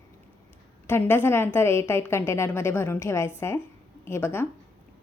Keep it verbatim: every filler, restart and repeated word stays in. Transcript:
थंड झाल्यानंतर एअरटाईट कंटेनरमध्ये भरून ठेवायचं आहे. हे बघा.